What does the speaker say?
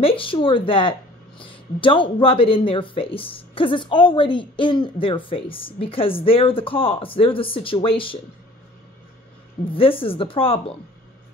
Make sure that don't rub it in their face, because it's already in their face, because they're the cause, they're the situation. This is the problem.